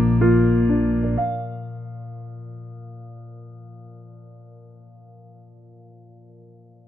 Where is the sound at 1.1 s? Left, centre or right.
Right.